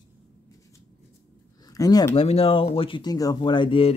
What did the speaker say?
And yeah, let me know what you think of what I did.